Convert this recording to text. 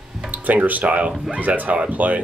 Fingerstyle, because that's how I play.